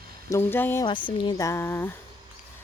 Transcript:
농장에 왔습니다.